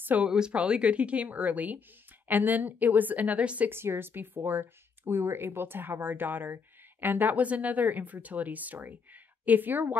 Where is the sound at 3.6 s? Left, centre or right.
Right.